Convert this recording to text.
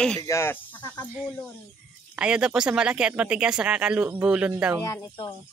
Tigas. Nakakabulon. Ayaw daw po sa malaki at matigas, nakakabulon daw. Ayan, ito.